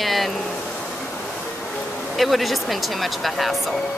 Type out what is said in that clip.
And it would have just been too much of a hassle.